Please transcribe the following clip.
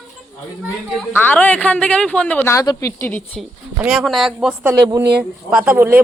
আরো এখান থেকে আমি ফোন দেবো না, তো পিটটি দিচ্ছি। আমি এখন এক বস্তা লেবু নিয়ে পাতা।